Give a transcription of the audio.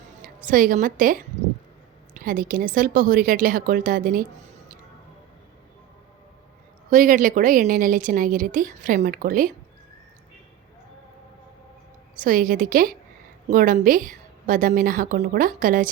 So ಈಗ ಮತ್ತೆ ಅದಕ್ಕೇ ಸ್ವಲ್ಪ ಹುರಿಗಡಲೆ ಹಾಕ್ಕೊಳ್ತಾ ಇದ್ದೀನಿ. ಹುರಿಗಡಲೆ ಕೂಡ ಎಣ್ಣೆಯಲ್ಲಿ ಚೆನ್ನಾಗಿ ರೀತಿ ಫ್ರೈ ಮಾಡ್ಕೊಳ್ಳಿ. ಸೊ ಈಗ ಇದಕ್ಕೆ ಗೋಡಂಬಿ, ಬಾದಾಮಿನ ಹಾಕ್ಕೊಂಡು ಕೂಡ ಕಲರ್.